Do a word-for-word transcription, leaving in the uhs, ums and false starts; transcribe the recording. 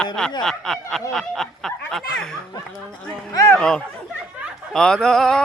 Oh. Oh, no.